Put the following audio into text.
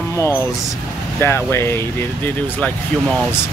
Malls that way. There was like a few malls.